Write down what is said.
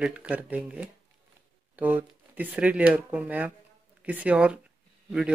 कर देंगे। तो तीसरी लेयर को मैं किसी और वीडियो।